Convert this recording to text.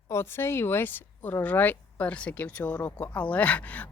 Оце і весь урожай персиків цього року, але